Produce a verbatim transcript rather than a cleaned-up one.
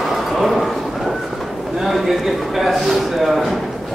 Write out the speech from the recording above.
Now you guys get your passes. Uh,